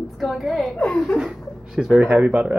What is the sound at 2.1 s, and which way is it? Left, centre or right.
Speech, right.